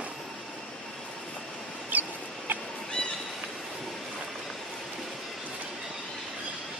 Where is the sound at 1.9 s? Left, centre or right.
Right.